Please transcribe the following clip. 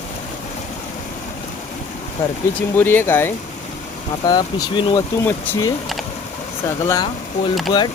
खरपी चिंबोरी एक आहे. आता पिशवीन वतू मच्छी सगळा कोलबट.